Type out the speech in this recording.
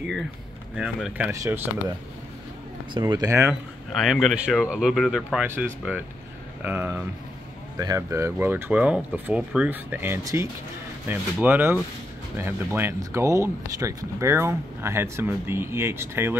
Here now I'm going to kind of show some of what they have. I am going to show a little bit of their prices, but they have the Weller 12, the Full Proof, the Antique. They have the Blood Oath. They have the Blanton's Gold, straight from the barrel. I had some of the E.H. Taylor.